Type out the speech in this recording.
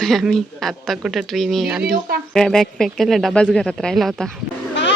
आम्ही आत्ता कुठं ट्रेन आली. बॅग पॅक केला, डबाच घरात राहिला होता.